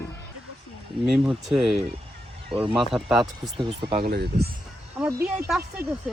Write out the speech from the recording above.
মিম হচ্ছে ওর মাথার তাজ খুঁজতে খুঁজতে পাগল হয়ে যেতেছে। আমার বিয়ে তাজ চাইতেছে।